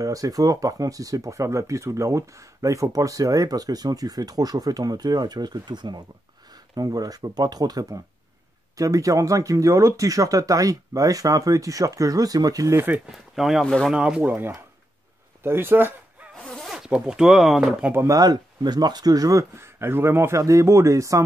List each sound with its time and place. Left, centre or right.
0.0 s speech: right
6.5 s speech: right
13.1 s speech: centre
14.2 s speech: right
16.3 s zipper: centre
16.7 s speech: centre
18.0 s speech: right
19.6 s a man's voice: right